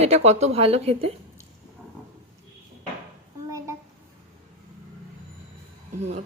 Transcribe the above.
এটা কত ভালো খেতে।